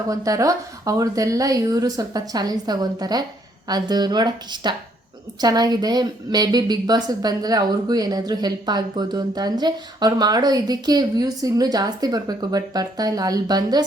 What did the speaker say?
ತಗೊತಾರೋ ಅವ್ರದ್ದೆಲ್ಲ ಇವರು ಸ್ವಲ್ಪ ಚಾಲೆಂಜ್ ತಗೊತಾರೆ. ಅದು ನೋಡೋಕ್ಕಿಷ್ಟ, ಚೆನ್ನಾಗಿದೆ. May be big ಬಾಸಿಗೆ ಬಂದರೆ ಅವ್ರಿಗೂ ಏನಾದರೂ ಹೆಲ್ಪ್ ಆಗ್ಬೋದು ಅಂತ. ಅಂದರೆ ಅವ್ರು ಮಾಡೋ ಇದಕ್ಕೆ ವ್ಯೂಸ್ ಇನ್ನೂ ಜಾಸ್ತಿ ಬರಬೇಕು, ಬಟ್ ಬರ್ತಾ ಇಲ್ಲ. ಅಲ್ಲಿ ಬಂದರೆ.